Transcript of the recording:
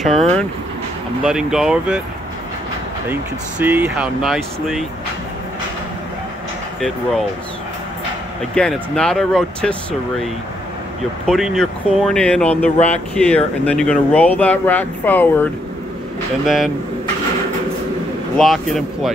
Turn, I'm letting go of it, and you can see how nicely it rolls. Again, it's not a rotisserie. You're putting your corn in on the rack here, and then you're going to roll that rack forward and then lock it in place.